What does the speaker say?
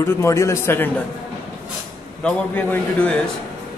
Bluetooth module is set and done. Now what we are going to do is,